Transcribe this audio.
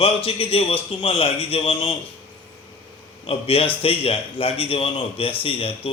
છે કે જે વસ્તુમાં લાગી જવાનો અભ્યાસ થઈ જાય, લાગી જવાનો અભ્યાસ થઈ જાય તો.